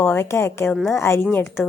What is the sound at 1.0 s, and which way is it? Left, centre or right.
Speech, left.